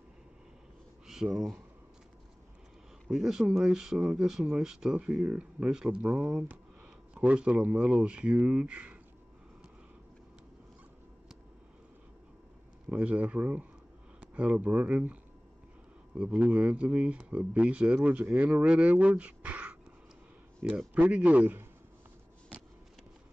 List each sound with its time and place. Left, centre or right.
1.0 s speech: centre
3.1 s speech: centre
12.9 s speech: centre
16.2 s speech: centre
18.5 s speech: centre